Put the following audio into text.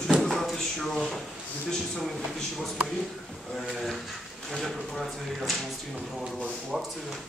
Хочу сказати, що 2007-2008 рік медіакорпорація «РІА» самостійно проводила таку акцію.